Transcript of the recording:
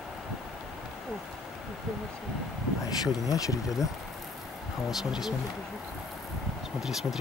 О, нифига себе. А еще один ящер идет, да? А вот смотри, смотри. Смотри, смотри.